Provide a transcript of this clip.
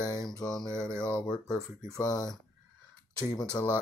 Games on there. They all work perfectly fine. Achievements unlocked.